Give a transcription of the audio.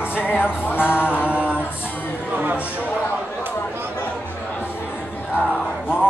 And fly to I.